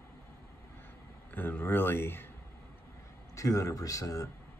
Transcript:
And really, 200%